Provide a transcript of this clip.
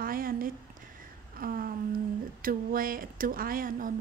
Iron it to iron on.